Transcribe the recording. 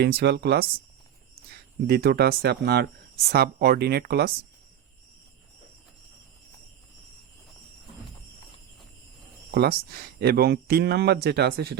Principal clause, দ্বিতীয়টা আছে আপনার সাবঅর্ডিনেট ক্লজ, এবং 3 নাম্বার যেটা আছে সেটা।